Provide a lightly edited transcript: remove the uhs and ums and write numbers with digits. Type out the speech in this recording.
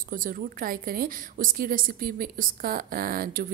उसको ज़रूर ट्राई करें। उसकी रेसिपी में उसका जो।